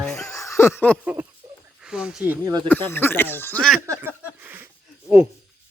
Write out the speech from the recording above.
ช่วงฉีดนี่เราจะกั้นหายใจ โอ้